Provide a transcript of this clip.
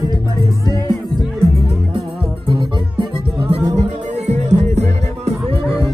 Parece sirenita.